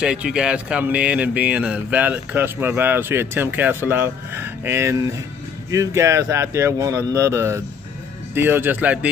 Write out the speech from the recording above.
Appreciate you guys coming in and being a valid customer of ours here at Tim Castellaw. And you guys out there want another deal just like